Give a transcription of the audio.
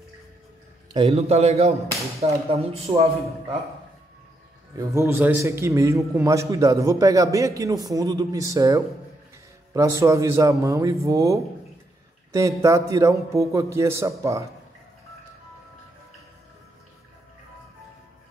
É, ele não tá legal não, ele tá muito suave não, tá? Eu vou usar esse aqui mesmo com mais cuidado. Eu vou pegar bem aqui no fundo do pincel para suavizar a mão e vou tentar tirar um pouco aqui essa parte.